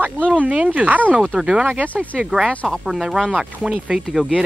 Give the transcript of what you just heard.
Like little ninjas. I don't know what they're doing. I guess they see a grasshopper and they run like 20 feet to go get